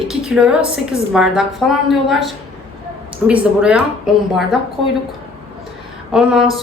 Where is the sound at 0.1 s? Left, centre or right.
Centre.